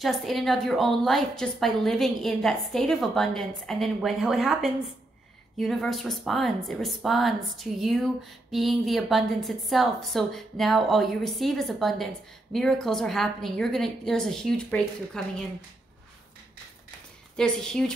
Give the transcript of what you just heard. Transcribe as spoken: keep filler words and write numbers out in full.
Just in and of your own life, just by living in that state of abundance. And then when how it happens, universe responds. It responds to you being the abundance itself. So now all you receive is abundance. Miracles are happening. You're gonna, there's a huge breakthrough coming in. There's a huge